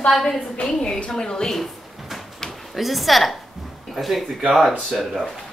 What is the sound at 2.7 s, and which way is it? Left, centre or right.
A woman's voice, centre.